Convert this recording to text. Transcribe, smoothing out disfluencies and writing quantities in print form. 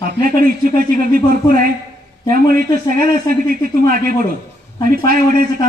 आपल्याकडे इच्छुकाची गर्दी भरपूर आहे, त्यामुळे इथं सगळ्यांना सांगितले की तुम्ही आगे बढो आणि पाय ओढायचं काम.